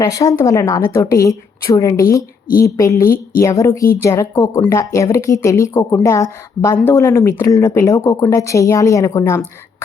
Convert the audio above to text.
ప్రశాంత్ వాళ్ళ నాన్నతోటి, చూడండి, ఈ పెళ్ళి ఎవరికి జరక్కోకుండా, ఎవరికి తెలియకోకుండా, బంధువులను మిత్రులను పిలవకోకుండా చేయాలి అనుకున్నాం.